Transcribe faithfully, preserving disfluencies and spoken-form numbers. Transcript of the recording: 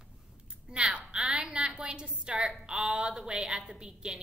Now, I'm not going to start all the way at the beginning.